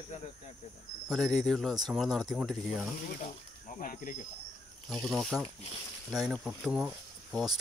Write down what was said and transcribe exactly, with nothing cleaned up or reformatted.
പല രീതിയിലുള്ള ശ്രമങ്ങൾ നടത്തിക്കൊണ്ടിരിക്കുകയാണ്. നമുക്ക് നോക്കാം, ലൈന് പൊട്ടുമോ പോസ്റ്റ്.